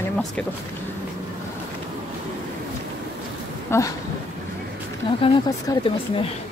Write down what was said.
りますけど、あ、なかなか疲れてますね。